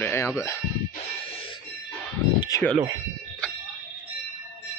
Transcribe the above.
यहाँ पे। चलो।